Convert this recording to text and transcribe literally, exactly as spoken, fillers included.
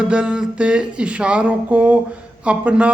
बदलते इशारों को अपना।